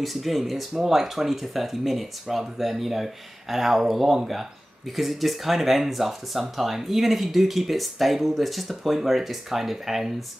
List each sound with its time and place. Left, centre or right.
0.0 s speech: centre